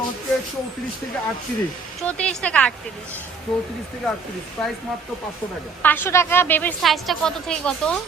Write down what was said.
হচ্ছে 34 থেকে 38। 34 থেকে 38। 34 থেকে 38, প্রাইস মাত্র 500 টাকা। 500 টাকা। বেবির সাইজটা কত থেকে কত?